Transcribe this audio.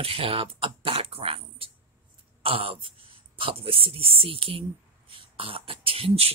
Have a background of publicity seeking, attention.